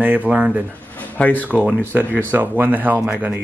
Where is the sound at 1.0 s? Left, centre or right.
Centre.